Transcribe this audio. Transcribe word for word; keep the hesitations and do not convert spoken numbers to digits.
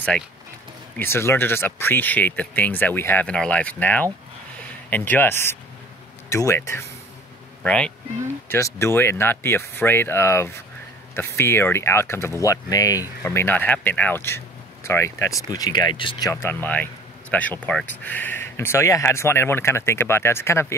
It's like you should learn to just appreciate the things that we have in our lives now and just do it, right? Mm-hmm. Just do it and not be afraid of the fear or the outcomes of what may or may not happen. Ouch. Sorry, that spoochy guy just jumped on my special parts. And so, yeah, I just want everyone to kind of think about that. It's kind of